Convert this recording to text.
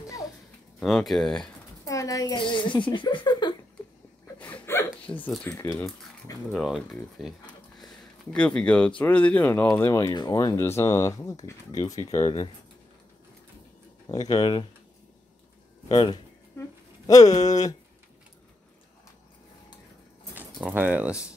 Okay. Oh, now you guys are She's such a goof. They're all goofy. Goofy goats. What are they doing? Oh, they want your oranges, huh? Look at Goofy Carter. Hi, Carter. Carter. Hey! Oh, hi, Atlas.